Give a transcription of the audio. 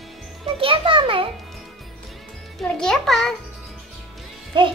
Lagi apa, Mas? Lagi apa?